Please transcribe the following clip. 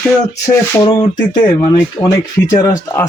হচ্ছে পরবর্তীতে মানে অনেক ফিচার।